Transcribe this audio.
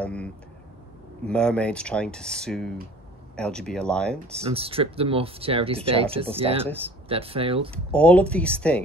Mermaids trying to sue LGB Alliance. And strip them off charity status. Charitable status. Yeah, that failed. All of these things.